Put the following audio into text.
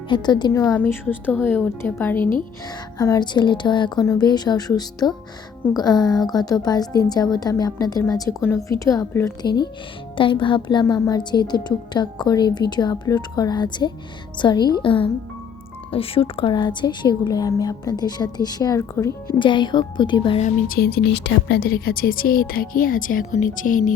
এতদিনও আমি সুস্থ হয়ে উঠতে পারিনি। আমার ছেলেটাও এখনও বেশ অসুস্থ। গত 5 দিন যাবত আমি আপনাদের মাঝে কোনো ভিডিও আপলোড দিইনি, তাই ভাবলাম আমার যেহেতু টুকটাক করে ভিডিও আপলোড করা আছে, সরি শ্যুট করা আছে, সেগুলোই আমি আপনাদের সাথে শেয়ার করি। যাই হোক, প্রতিবার আমি যে জিনিসটা আপনাদের কাছে চেয়ে থাকি আজ এখনই চেয়ে নিই।